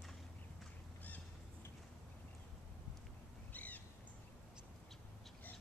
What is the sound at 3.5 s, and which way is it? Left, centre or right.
Bird, left.